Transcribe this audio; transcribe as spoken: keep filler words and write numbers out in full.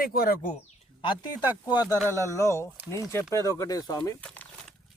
కొరకు అతి తక్కువ ధరలలో నేను చెప్పేది ఒకటే స్వామి.